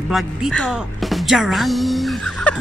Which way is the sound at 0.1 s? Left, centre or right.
Centre.